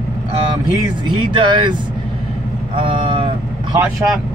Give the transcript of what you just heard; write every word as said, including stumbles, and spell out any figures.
Um, he's he does uh, Hot Shot.